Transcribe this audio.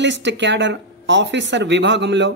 Cadre officer విభాగంలో.